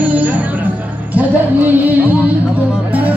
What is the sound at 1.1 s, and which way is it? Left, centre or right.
Music, right.